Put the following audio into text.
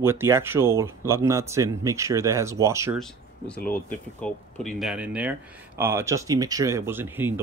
With the actual lug nuts and make sure that has washers. It was a little difficult putting that in there. Adjusting, make sure it wasn't hitting the